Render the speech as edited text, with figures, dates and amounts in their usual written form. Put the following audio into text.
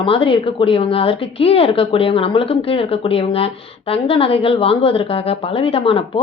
மாதிரி இருக்கக்கூடியவங்க, அதற்கு கீழே இருக்கக்கூடியவங்க, நம்மளுக்கும் கீழே இருக்கக்கூடியவங்க தங்க நகைகள் வாங்குவதற்காக பலவிதமான.